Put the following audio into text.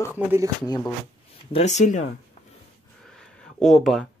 Моделях не было. Дросселя. Оба.